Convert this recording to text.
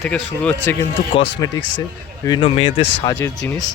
থেকে শুরু হচ্ছে কিন্তু কসমেটিক্সের বিভিন্ন মেয়েদের সাজের জিনিস।